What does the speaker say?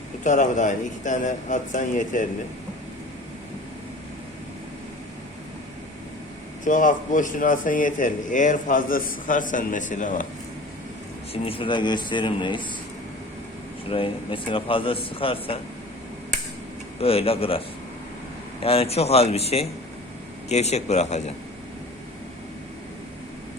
Bu tarafı da aynı. İki tane atsan yeterli. Çok hafif boşluğunu alsan yeterli. Eğer fazla sıkarsan mesela bak. Şimdi şurada göstereyim reis. Şurayı mesela fazla sıkarsan böyle kırar. Yani çok az bir şey gevşek bırakacağım.